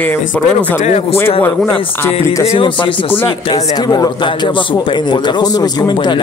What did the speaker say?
Probemos algún juego, alguna aplicación en particular, escríbelo aquí abajo en el cajón de los comentarios.